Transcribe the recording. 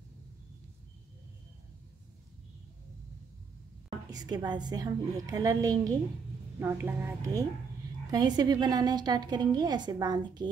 इसके बाद से हम ये कलर लेंगे, नॉट लगा के कहीं से भी बनाना स्टार्ट करेंगे, ऐसे बांध के।